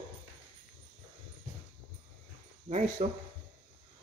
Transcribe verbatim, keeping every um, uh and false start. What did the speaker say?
Nice, oh.